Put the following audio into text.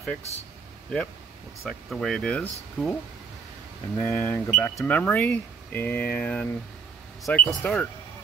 Yep, looks like the way it is. Cool. And then go back to memory and cycle start.